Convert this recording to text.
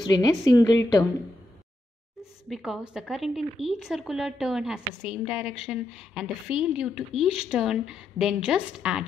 In a single turn. This is because the current in each circular turn has the same direction and the field due to each turn then just adds.